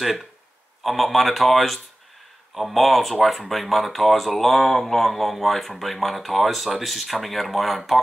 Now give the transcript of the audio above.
Said, I'm not monetized. I'm miles away from being monetized, a long, long, long way from being monetized. So this is coming out of my own pocket.